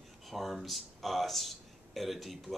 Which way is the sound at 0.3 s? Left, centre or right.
Centre.